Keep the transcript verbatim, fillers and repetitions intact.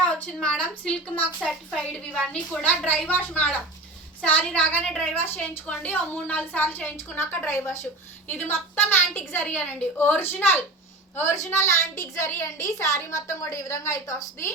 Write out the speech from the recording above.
వచ్చింది madam. Silk mark certified. ఇవన్నీ కూడా dry wash madam. Sari రాగానే డ్రై వాష్ చేయించుకోండి. ఓ మూడు నాలుగు సార్లు చేయించుకున్నాక డ్రై వాష్. ఇది మొత్తం యాంటిక్ జరీ అనండి. Original original antique zari అండి. శారీ మొత్తం కూడా ఈ విధంగా అయితే వస్తుంది.